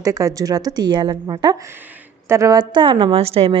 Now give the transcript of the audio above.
ఖర్జూరాతో తీయాలన్నమాట. తర్వాత నమాజ్ టైం.